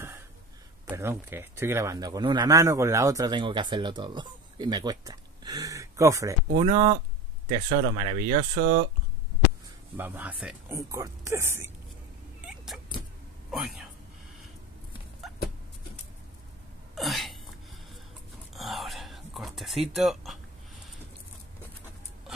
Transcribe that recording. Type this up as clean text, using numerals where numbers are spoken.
Perdón, que estoy grabando con una mano, con la otra tengo que hacerlo todo. Y me cuesta. Cofre 1, tesoro maravilloso. Vamos a hacer un cortecito. Coño. Ay. Ahora, un cortecito.